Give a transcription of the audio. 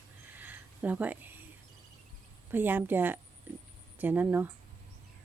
เราก็ พยายามจะ นั้นเนาะ